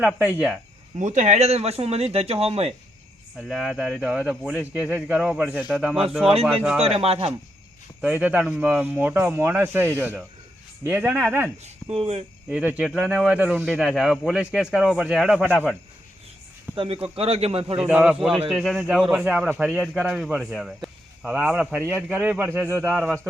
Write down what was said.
લપટાઈ ગયા. હું તો હેડે તો વસમાં મને ધચો હોમે. એટલે આ તારી તો હવે તો પોલીસ કેસ જ કરવો પડશે તો તમારો દોરો પાછો સોની લઈને જતો રહ્યો આવે. માથામાં. તો એ તો તાર મોટો માણસ થઈ રહ્યો તો બે જણા હતા ને. એ તો ચેટલો ને હોય તો લૂંટી નાખે. હવે પોલીસ કેસ કરવો પડશે, હેડો ફટાફટ. તમે કોઈ કરો કે મને એ તો હવે પોલીસ સ્ટેશને જવું પડશે, આપણે ફરિયાદ કરાવવી પડશે. હવે આપણે ફરિયાદ કરવી પડશે જો તાર વસ્તુ.